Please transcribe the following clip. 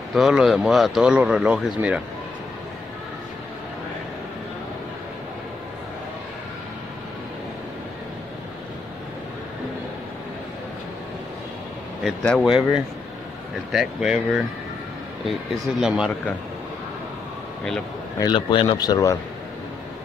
Todo lo de moda, todos los relojes, mira. El Tag Weber, esa es la marca. Ahí la pueden observar.